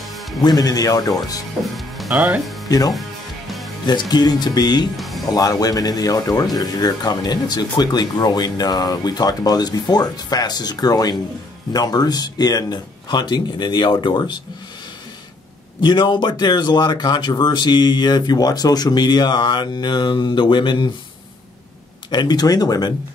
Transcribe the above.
Women in the outdoors. All right. You know, that's getting to be a lot of women in the outdoors. They're coming in. It's a quickly growing, we talked about this before, it's fastest growing numbers in hunting and in the outdoors. You know, but there's a lot of controversy if you watch social media on the women and between the women.